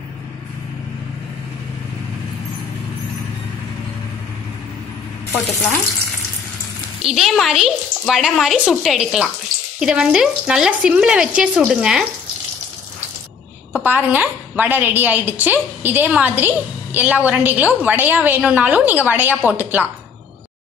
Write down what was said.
போட்டுக்கலாம். இதே மாதிரி வடை மாதிரி சுட்டு எடுக்கலாம். இதை நல்லா சிம்மில் வச்சே சுடுங்க. இப்போ பாருங்க, வடை ரெடி ஆயிடுச்சு. இதே மாதிரி எல்லா உருண்டைகளும் வடையா வேணும்னாலும் நீங்க வடையா போட்டுக்கலாம்.